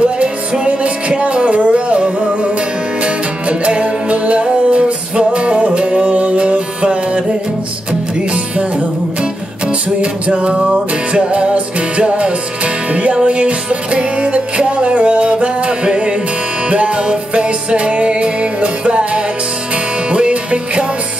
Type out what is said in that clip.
Waits with his camera roll and envelopes full of findings he's found between dawn and dusk and dusk. And yellow used to be the color of happy. Now we're facing the facts. We've become.